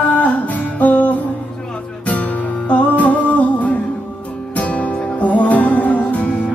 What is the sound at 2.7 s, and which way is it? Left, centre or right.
Music, left.